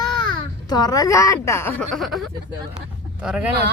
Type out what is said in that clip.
త్వరగా అంట, త్వరగా.